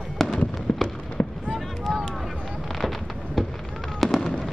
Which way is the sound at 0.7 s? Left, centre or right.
Left.